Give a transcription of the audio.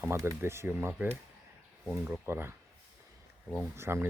আমাদের দেশীয় মাপে 15 করা এবং সামনে।